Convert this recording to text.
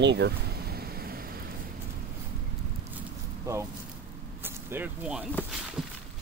Over. So there's one.